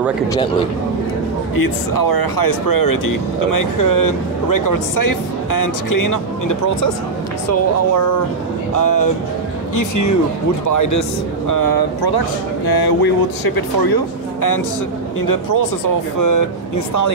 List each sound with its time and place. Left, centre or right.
1.5 s speech: left